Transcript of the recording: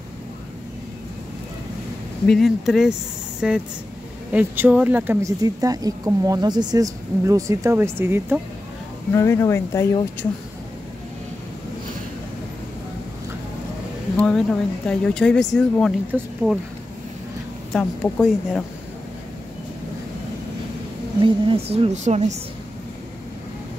Vienen tres sets. El short, la camisetita y como no sé si es blusita o vestidito. $9.98. $9.98. Hay vestidos bonitos por tan poco dinero. Miren estos blusones.